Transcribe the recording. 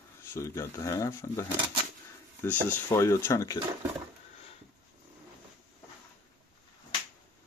So you got the half and the half. This is for your tourniquet.